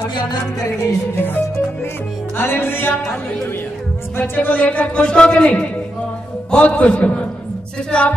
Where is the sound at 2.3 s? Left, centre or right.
Left.